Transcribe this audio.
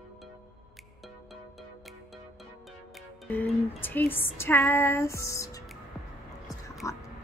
And taste test. It's kind of hot.